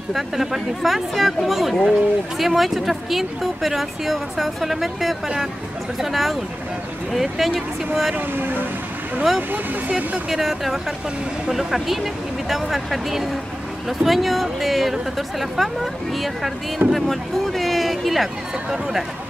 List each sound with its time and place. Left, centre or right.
0.1 s speech: centre
8.4 s speech: right
9.5 s speech: right
10.3 s speech: centre